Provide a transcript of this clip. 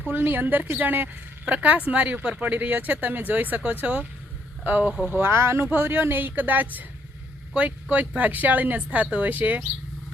ફૂલની અંદરથી જાણે પ્રકાશ મારી ઉપર પડી રહ્યો છે, તમે જોઈ શકો છો. ઓહો, આ અનુભવ રહ્યો ને એ કદાચ કોઈક કોઈક ભાગશાળીને જ થતો હશે.